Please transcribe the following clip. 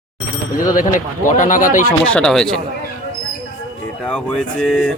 বলছি দাদা, এখানে কটা নাগাদ এই সমস্যাটা হয়েছে? এটা হয়েছে।